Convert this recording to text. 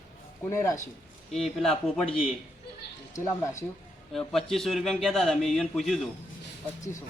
કોને રાખ્યું? એ પેલા પોપટજી. ચેલામ રાખ્યું? 2500 રૂપિયા કહેતા હતા, મેં ઈયોને પૂછ્યું હતું. 2500.